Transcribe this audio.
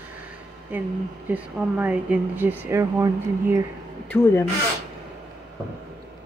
And just all my, and just air horns in here, two of them.